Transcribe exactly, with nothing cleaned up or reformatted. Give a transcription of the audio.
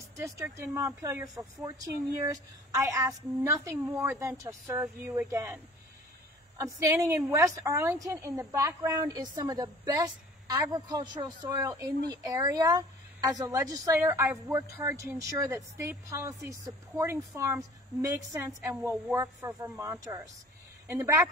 District in Montpelier for fourteen years. I ask nothing more than to serve you again. I'm standing in West Arlington. In the background is some of the best agricultural soil in the area. As a legislator, I've worked hard to ensure that state policies supporting farms make sense and will work for Vermonters. In the background,